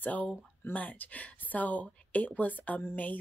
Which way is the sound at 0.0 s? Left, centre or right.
Left.